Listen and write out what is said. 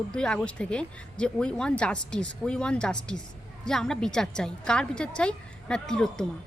14ই August থেকে যে we want justice, we want justice, যে আমরা বিচার চাই। কার বিচার চাই না তিলোত্তমা।